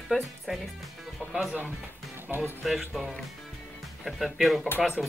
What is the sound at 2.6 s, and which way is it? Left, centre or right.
Speech, centre.